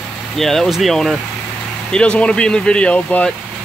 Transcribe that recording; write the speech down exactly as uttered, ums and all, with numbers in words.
Yeah, that was the owner. He doesn't want to be in the video, but